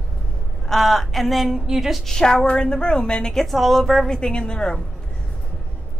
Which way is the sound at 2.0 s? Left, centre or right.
Centre.